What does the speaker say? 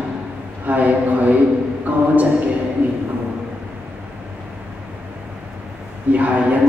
係佢歌者嘅緣故，而係因。